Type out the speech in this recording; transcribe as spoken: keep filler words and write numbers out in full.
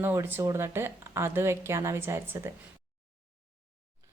ഒടിച്ചു കൊടുത്തിട്ട് അത് വെക്കാമെന്നാണ് വിചാരിച്ചത്.